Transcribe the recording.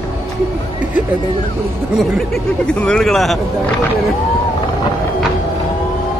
വിളിക്കടാ.